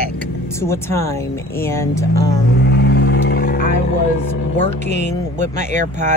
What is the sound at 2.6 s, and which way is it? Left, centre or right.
Vehicle, left.